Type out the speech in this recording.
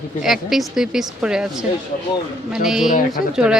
এক পিস দুই পিস করে আছে, মানে এই হচ্ছে জোড়া।